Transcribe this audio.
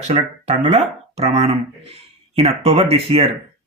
లక్షల టన్నుల ప్రమాణం. In October this year.